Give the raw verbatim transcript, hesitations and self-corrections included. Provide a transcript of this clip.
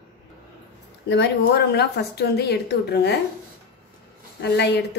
இந்த மாதிரி ஓரம்லாம் ஃபஸ்ட்டு வந்து எடுத்து விட்ருங்க. நல்லா எடுத்து.